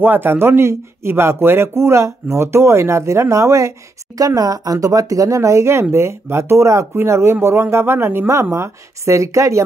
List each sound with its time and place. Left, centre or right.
0.0 s speech: right
4.4 s speech: right